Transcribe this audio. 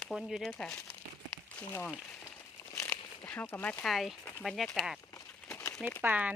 คนอยู่เด้อค่ะ พี่น้อง เฮาก็มาถ่ายบรรยากาศ ในป่า